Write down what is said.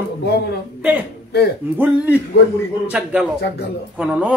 Goonga noon. Ɓe. Ɓe. Ngolli. Ngolli. Caggal o. Caggal o. Kono noon.